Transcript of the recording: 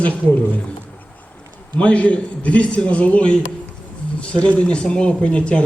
Захворювання. Майже 200 нозологій всередині самого поняття.